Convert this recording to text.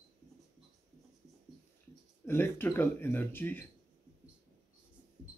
Electrical energy.